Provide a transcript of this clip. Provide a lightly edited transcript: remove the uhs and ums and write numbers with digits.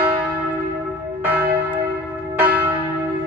(no speech)